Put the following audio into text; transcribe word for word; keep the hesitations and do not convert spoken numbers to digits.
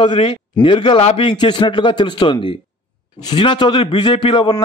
చౌదరి నేరుగా లాబీయింగ్ చేసినట్లుగా తెలుస్తోంది. సుజనా చౌదరి బీజేపీలో ఉన్న